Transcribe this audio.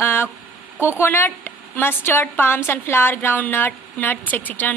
Coconut, mustard, palm, sunflower, groundnut, nuts, etcetera.